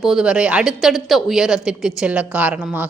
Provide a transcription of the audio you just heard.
இப்போது வரை அடுத்தடுத்த உயரத்திற்கு செல்ல காரணமாக.